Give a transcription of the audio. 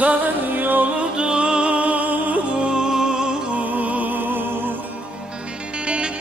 Yoludur.